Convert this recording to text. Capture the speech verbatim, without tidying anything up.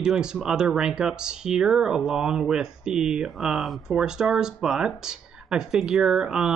Doing some other rank ups here along with the um, four stars, but I figure. Um,